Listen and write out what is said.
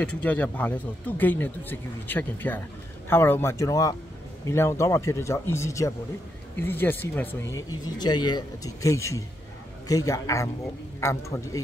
ထူးခြားချက်ဘာလဲဆိုတော့သူ့ gate နဲ့သူ့ security check in ဖြစ်ရတာ။ထားပါတော့ဥပမာကျွန်တော်ကမီလန်ကိုသွားမှာဖြစ်တဲ့ကြောင့် easy jet ပေါ့လေ။ Easy jet စီးမယ်ဆိုရင် easy jet ရဲ့ဒီ gate ရှိ gate က M ပေါ့ M28။